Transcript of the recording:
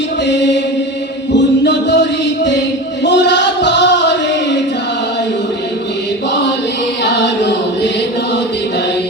পুণ্য তরিতে মোরা তরে যাই, ওরে কে বলে আরবে নদী নাই।